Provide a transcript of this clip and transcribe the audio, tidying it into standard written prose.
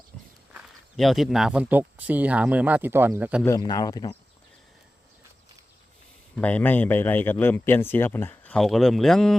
เดี๋ยวอาทิตย์หน้าฝนตก4-5 มื้อมาติดต่อแล้วก็เริ่มหนาวแล้วครับพี่น้อง ใบไม้ใบไรก็เริ่มเปลี่ยนสีแล้วพุ่นนะเขาก็เริ่มเหลือง